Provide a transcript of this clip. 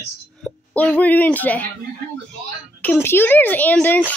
What we're doing today? Computers and their